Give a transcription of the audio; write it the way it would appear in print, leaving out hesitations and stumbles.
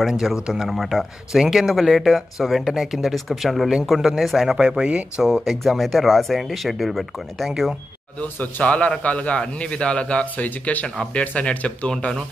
జరుగుతుందన్నమాట. సో ఇంకెందుకు late, so వెంటనే కింద డిస్క్రిప్షన్లో లింక్ ఉంటుంది, సైన్ అప్ అయిపోయి సో ఎగ్జామ్ అయితే రాసేయండి, షెడ్యూల్ పెట్టుకొని. Thank you. So చాలా రకాలుగా అన్ని విధాలుగా so education updates అనేది చెప్తూ ఉంటాను.